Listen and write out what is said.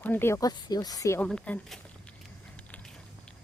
คนเดียวก็เสียวๆเหมือนกัน